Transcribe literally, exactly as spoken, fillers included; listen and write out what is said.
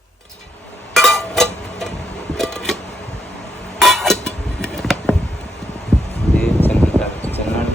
ఇది చిన్న చిన్న.